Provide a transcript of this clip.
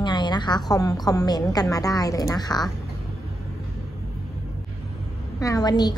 ไงนะคะคอมเมนต์กันมาได้เลยนะคะ วันนี้